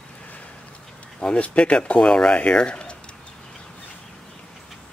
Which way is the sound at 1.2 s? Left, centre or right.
Left.